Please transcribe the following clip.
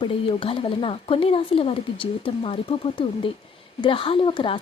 పడే యోగాల వలన కొన్ని రాశుల వారికి జీవితం మారిపోబోతూ ఉంది. గ్రహాలు ఒక రాశి.